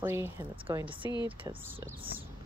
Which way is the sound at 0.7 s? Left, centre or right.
Centre.